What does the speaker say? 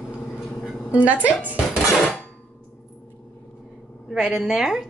And that's it. Right in there.